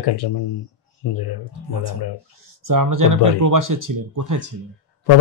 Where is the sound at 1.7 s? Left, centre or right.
Right.